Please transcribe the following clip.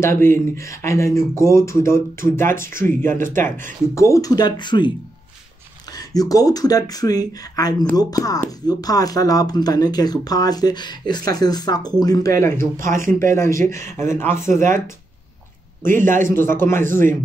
Entabeni, and then you go to that tree, you understand? You go to that tree. You go to that tree and uyophahla lapho, mntana ekhehla, uphahle esihlahleni sisakhula impela nje, uphahle impela nje, and then after that yila izinto zakho manje.